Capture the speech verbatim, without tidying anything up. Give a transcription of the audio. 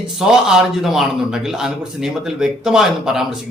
സ്വ ആർജിതമാണെന്നുണ്ടെങ്കിൽ അതിനെക്കുറിച്ച് നിയമത്തിൽ വ്യക്തമായൊന്നും പരാമർശിക്കുന്നില്ല.